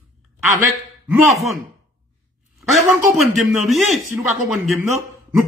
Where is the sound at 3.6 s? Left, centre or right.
Centre.